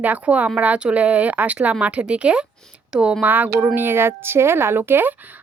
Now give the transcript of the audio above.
দেখো আমরা চলে আসলাম মাঠের দিকে। তো মা গরু নিয়ে যাচ্ছে লালুকে।